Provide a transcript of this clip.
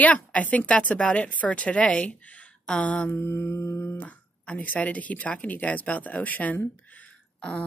Yeah, I think that's about it for today. I'm excited to keep talking to you guys about the ocean.